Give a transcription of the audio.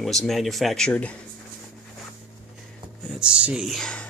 Was manufactured. Let's see.